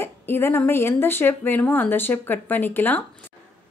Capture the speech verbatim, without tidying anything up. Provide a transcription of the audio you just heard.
இதை நம்ம எந்த ஷேப் வேணுமோ அந்த ஷேப் கட் பண்ணிக்கலாம்.